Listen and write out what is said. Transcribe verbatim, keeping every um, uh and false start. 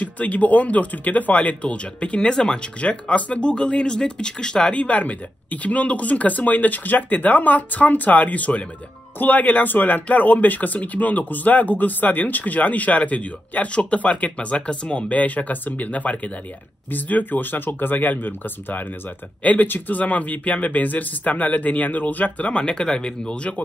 Çıktığı gibi on dört ülkede faaliyette olacak. Peki ne zaman çıkacak? Aslında Google henüz net bir çıkış tarihi vermedi. iki bin on dokuzun Kasım ayında çıkacak dedi ama tam tarihi söylemedi. Kulağa gelen söylentiler on beş Kasım iki bin on dokuzda Google Stadia'nın çıkacağını işaret ediyor. Gerçi çok da fark etmez. Ha Kasım on beş, ha Kasım bir ne fark eder yani. Biz diyor ki o yüzden çok gaza gelmiyorum Kasım tarihine zaten. Elbet çıktığı zaman V P N ve benzeri sistemlerle deneyenler olacaktır ama ne kadar verimli olacak o